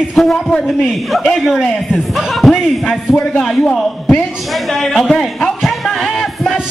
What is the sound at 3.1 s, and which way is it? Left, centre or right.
Speech, centre.